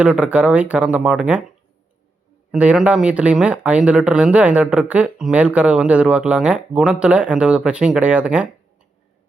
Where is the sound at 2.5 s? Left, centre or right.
Centre.